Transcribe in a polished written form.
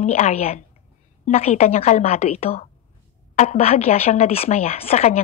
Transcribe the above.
Ni Arian, nakita niyang kalmado ito at bahagya siyang nadismaya sa kanyang